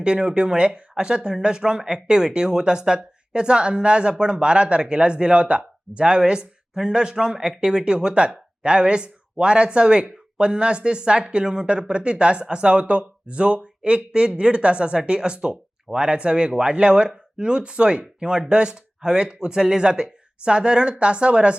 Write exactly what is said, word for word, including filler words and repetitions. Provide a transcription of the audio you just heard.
कंटिन्युटीमुळे अशा thunderstorm activity होत असतात. याचा अंदाज आपण बारा तारखेलाच दिला होता. ज्यावेळेस थंडरस्टॉर्म ॲक्टिव्हिटी होतात, त्यावेळेस वाऱ्याचा वेग पन्नास ते साठ किलोमीटर प्रति तास असा होतो, जो एक ते दीड तासासाठी असतो. वाऱ्याचा वेग वाढल्यावर लूज सॉईल किंवा डस्ट हवेत उचलली जाते. साधारण तासाभरासाठी.